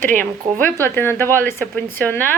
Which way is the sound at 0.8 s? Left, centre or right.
Left.